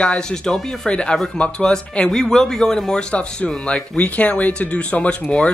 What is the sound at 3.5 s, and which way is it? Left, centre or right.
Speech, left.